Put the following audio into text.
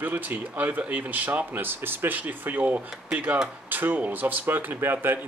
Over even sharpness, especially for your bigger tools. I've spoken about that in